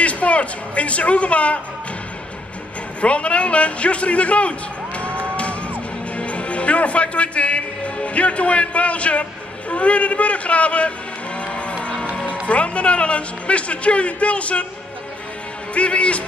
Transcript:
Sports in Oegema. From the Netherlands, Jusri de Groot. Pure Factory Team, here to win Belgium, Rudy de Burggraven. From the Netherlands, Mr. Joey Dilsen. TV.